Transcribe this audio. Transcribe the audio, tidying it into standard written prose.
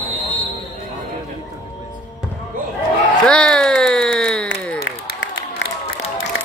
Sì!